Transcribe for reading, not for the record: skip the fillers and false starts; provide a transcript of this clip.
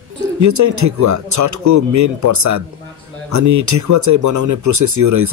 यो चाहिँ ठेकुवा, छठको मेन प्रसाद। अनि ठेकुवा चाहिँ बनाउने प्रोसेस यो रहेछ।